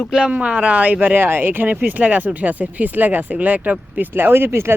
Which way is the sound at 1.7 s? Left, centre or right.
Right.